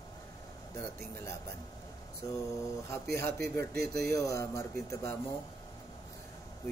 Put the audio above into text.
Darating na laban. So, happy happy birthday to you, Marvin Tabamo.